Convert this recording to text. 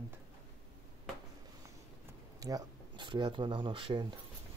Ja, früher hat man auch noch schön.